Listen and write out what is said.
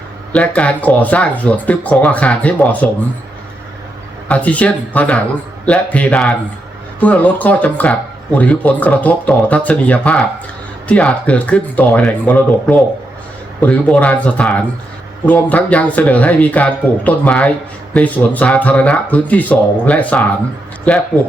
และการก่อสร้างส่วนทึบของอาคารให้เหมาะสม อาทิเช่น ผนังและเพดาน เพื่อลดข้อจำกัดหรือผลกระทบต่อทัศนียภาพที่อาจเกิดขึ้นต่อแหล่งมรดกโลก หรือโบราณสถาน รวมทั้งยังเสนอให้มีการปลูกต้นไม้ในสวนสาธารณะพื้นที่ 2 และ 3 และปลูก